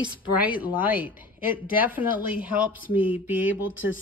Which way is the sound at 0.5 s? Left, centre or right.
Centre.